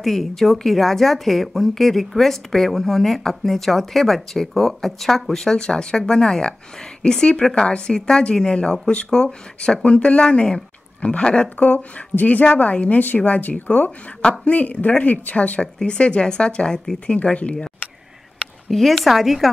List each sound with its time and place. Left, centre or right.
0.0 s a woman's voice: centre; by 17.6 s left
18.7 s speech: centre